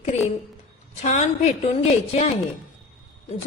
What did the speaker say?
Cream छान फेटून घ्यायची आहे.